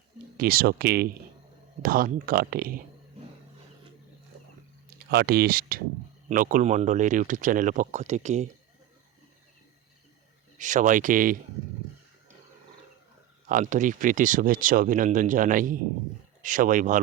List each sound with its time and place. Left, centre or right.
0.3 s speech: right
5.1 s speech: right
10.6 s speech: right
13.5 s speech: right